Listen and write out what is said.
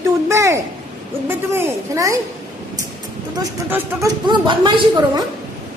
উঠবে উঠবে তুমি শোনাই? টুটুস টুটুস টুটুস, তুমি বদমাইশি করো মা।